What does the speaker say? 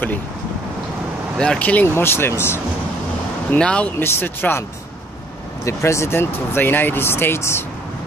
They are killing Muslims. Now, Mr. Trump, the President of the United States,